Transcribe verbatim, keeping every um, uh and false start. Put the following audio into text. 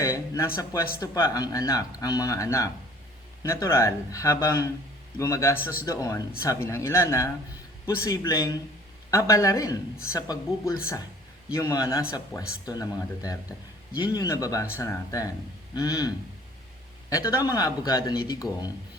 Nasa pwesto pa ang anak, ang mga anak. Natural, habang gumagastos doon, sabi ng ilan na posibleng abala rin sa pagbubulsa yung mga nasa pwesto ng mga Duterte. Yun yung nababasa natin. Mm. Ito daw mga abogado ni Digong.